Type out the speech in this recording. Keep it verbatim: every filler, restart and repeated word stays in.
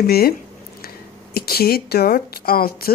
Gibi iki, dört, altı.